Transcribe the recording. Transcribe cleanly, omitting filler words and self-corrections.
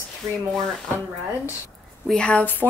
Three more unread. We have 4